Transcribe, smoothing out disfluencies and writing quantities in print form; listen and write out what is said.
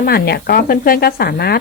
มั่นเนี่ยก็เพื่อนๆก็สามารถ